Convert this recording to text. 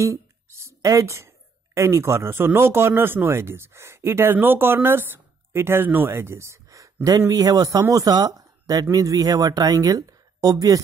Edge, any corner. So no corners, no edges. It has no corners, it has no edges. Then we have a samosa, that means we have a triangle. Obviously.